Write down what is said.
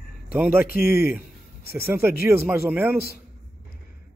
Então daqui 60 dias mais ou menos,